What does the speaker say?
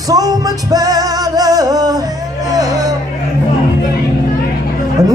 So much better.